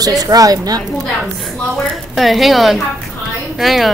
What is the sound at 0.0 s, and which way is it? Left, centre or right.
Speech, right.